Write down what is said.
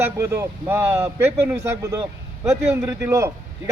ಆಗ್ಬೋದು, paper news ಆಗ್ಬೋದು, ಪ್ರತಿಯೊಂದು ರೀತಿಲೂ. ಈಗ.